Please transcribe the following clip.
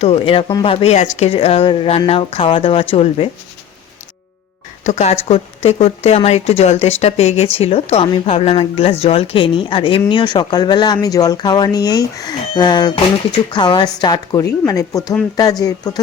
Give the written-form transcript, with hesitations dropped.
তো এরকমভাবেই আজকের রান্না খাওয়া দাওয়া চলবে। তো কাজ করতে করতে আমার একটু জল তেষ্টা পেয়ে গেছিলো, তো আমি ভাবলাম এক গ্লাস জল খেয়ে নিই। আর এমনিও সকালবেলা আমি জল খাওয়া নিয়েই কোনো কিছু খাওয়া স্টার্ট করি, মানে প্রথম।